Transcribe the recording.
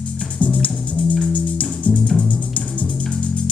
(no speech)